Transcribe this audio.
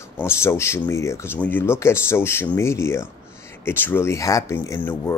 On social media. Because when you look at social media, it's really happening in the world.